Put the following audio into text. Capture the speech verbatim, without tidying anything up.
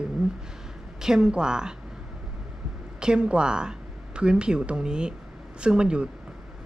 เข้มกว่า เข้มกว่าพื้นผิวตรงนี้ ซึ่งมันอยู่